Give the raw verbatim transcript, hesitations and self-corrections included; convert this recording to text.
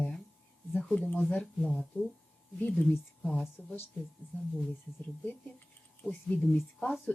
Заходимо в зарплату, відомість касу, бачите, забулися зробити. Ось відомість касу.